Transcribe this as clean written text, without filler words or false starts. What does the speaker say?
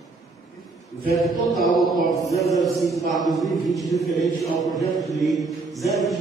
Veto total ao tópico 005/2020, referente ao projeto de lei 0.